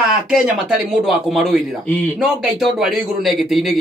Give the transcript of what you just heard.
Kenya matarĩ mũndũ wa kũmarũĩrĩra. No Ngai tondũ arĩ igũrũ na gĩtĩ-inĩ.